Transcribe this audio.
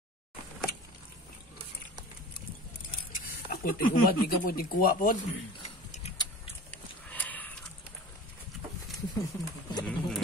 Ako tiguwa, di ka po tiguwa pod.